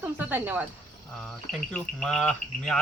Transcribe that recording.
तुमचं धन्यवाद. Thank you. Me.